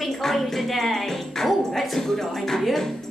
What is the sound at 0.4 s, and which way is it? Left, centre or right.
Music, centre.